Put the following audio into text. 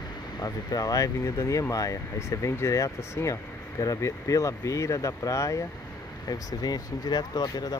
Pra lá é a Avenida Niemeyer. Aí você vem direto assim, ó, pela beira da praia. Aí você vem assim direto pela beira da